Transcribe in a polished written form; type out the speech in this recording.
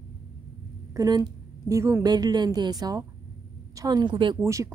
그는 미국 메릴랜드에서 1959.